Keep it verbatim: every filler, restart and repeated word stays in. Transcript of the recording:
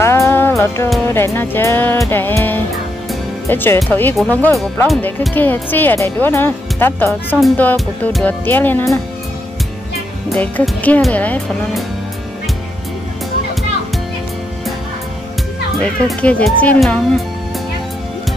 Lỡ cho để nó chứ để để chơi thổi của nó gọi của bao để cái kia chi ở để đua nữa ta tỏ xong đua của tôi đua tiếc lên nó nè để cái kia để đấy còn nó nè để cái kia để chi nó.